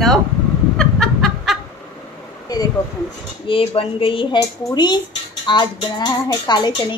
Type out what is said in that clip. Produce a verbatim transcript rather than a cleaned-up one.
ये देखो फ्रेंड्स, ये बन गई है पूरी। आज बनाया है काले चने।